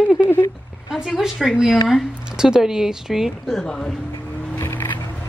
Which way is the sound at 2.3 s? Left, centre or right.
Centre.